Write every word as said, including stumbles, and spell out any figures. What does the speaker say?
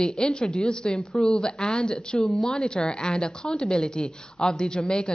Be introduced to improve and to monitor and accountability of the Jamaican.